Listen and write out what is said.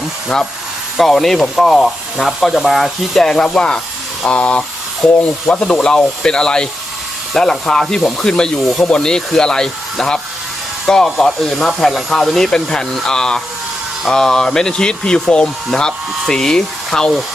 นะครับ ก็วันนี้ผมก็นะครับก็จะมาชี้แจงครับว่า โครงวัสดุเราเป็นอะไร และหลังคาที่ผมขึ้นมาอยู่ข้างบนนี้คืออะไรนะครับ ก็ก่อนอื่นนะครับแผ่นหลังคาตัวนี้เป็นแผ่น metal sheet PU foam นะครับ สีเทา